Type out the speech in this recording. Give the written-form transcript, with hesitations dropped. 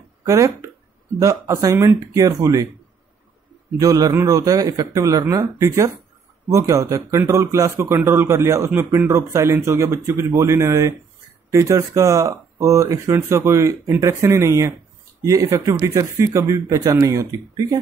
Correct the assignment carefully. जो learner होता है, effective learner teacher, वो क्या होता है, कंट्रोल क्लास को कंट्रोल कर लिया, उसमें pin drop silence हो गया, बच्चे कुछ बोल ही नहीं रहे, टीचर्स का और स्टूडेंट्स का कोई इंटरेक्शन ही नहीं है, ये इफेक्टिव टीचर्स की कभी भी पहचान नहीं होती, ठीक है।